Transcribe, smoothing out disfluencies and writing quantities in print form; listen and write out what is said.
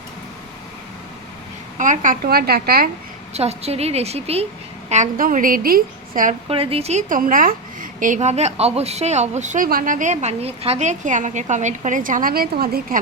আমার কাটোয়ার ডাঁটার চচ্চড়ি রেসিপি একদম রেডি, সার্ভ করে দিয়েছি। তোমরা এইভাবে অবশ্যই অবশ্যই বানাবে, বানিয়ে খাবে, খেয়ে আমাকে কমেন্ট করে জানাবে তোমাদের কেমন।